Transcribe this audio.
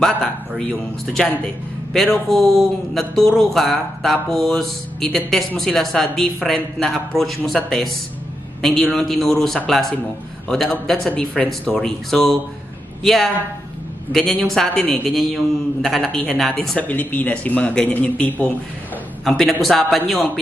Bata or yung estudyante. Pero kung nagturo ka, tapos itetest mo sila sa different na approach mo sa test, na hindi mo naman tinuro sa klase mo, oh, that's a different story. So, yeah, ganyan yung sa atin eh. Ganyan yung nakalakihan natin sa Pilipinas, yung mga ganyan, yung tipong ang pinag-usapan nyo, ang